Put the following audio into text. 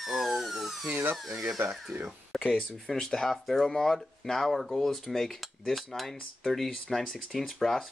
Oh, we'll clean it up and get back to you. Okay, so we finished the half barrel mod. Now our goal is to make this 9/16 brass.